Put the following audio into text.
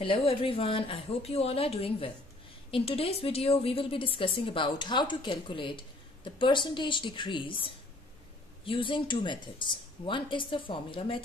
Hello everyone, I hope you all are doing well. In today's video, we will be discussing about how to calculate the percentage decrease using two methods. One is the formula method.